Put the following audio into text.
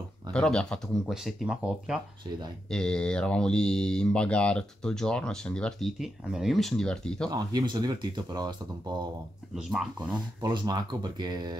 Però abbiamo fatto comunque settima coppia. Sì, dai. E eravamo lì in bagarre tutto il giorno, ci siamo divertiti. Almeno io mi sono divertito. No, io mi sono divertito, però è stato un po' lo smacco, no? Un po' lo smacco perché.